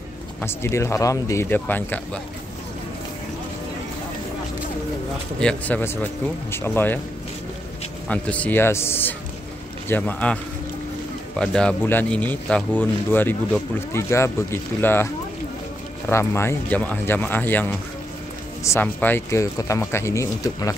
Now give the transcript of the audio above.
Masjidil Haram di depan Ka'bah. Ya, sahabat-sahabatku, insyaallah ya, antusias jamaah pada bulan ini tahun 2023 begitulah ramai jamaah-jamaah yang sampai ke kota Makkah ini untuk melakukan.